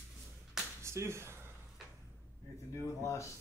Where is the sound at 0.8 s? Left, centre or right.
Right.